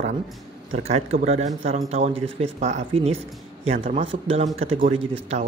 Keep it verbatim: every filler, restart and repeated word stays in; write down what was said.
Terkait keberadaan sarang tawon jenis Vespa affinis yang termasuk dalam kategori jenis tawon.